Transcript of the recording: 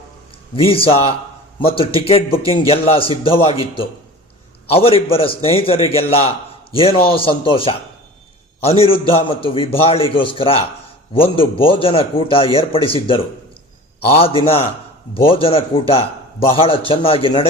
Visa ಮತ್ತು ticket booking ಎಲ್ಲ ಸಿದ್ಧವಾಗಿತ್ತು. ಅವರಿಬ್ಬರ ಸ್ನೇಹಿತರಿಗೆಲ್ಲ ಏನೋ ಸಂತೋಷ. ಅನಿರುದ್ಧ ಮತ್ತು ವಿಭಾಳಿಗೋಸ್ಕರ ಒಂದು ಭೋಜನ ಕೂಟ ಏರ್ಪಡಿಸಿದ್ದರು. ಆ ದಿನ ಭೋಜನ ಕೂಟ ಬಹಳ ಚೆನ್ನಾಗಿ.